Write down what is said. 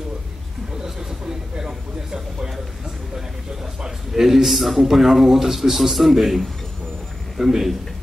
Outras pessoas podiam ser acompanhadas assim, simultaneamente em outras partes do Eles acompanhavam outras pessoas também. Também.